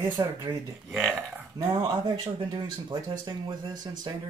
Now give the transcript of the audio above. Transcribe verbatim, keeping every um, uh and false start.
Aether Grid. Yeah. Now, I've actually been doing some playtesting with this in Standard.